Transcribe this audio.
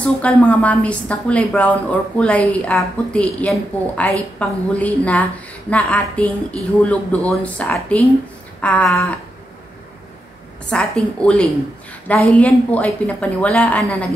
Asukal, mga mamis, na kulay brown or kulay puti, yan po ay panghuli na na ating ihulog doon sa ating uling. Dahil yan po ay pinapaniwalaan na.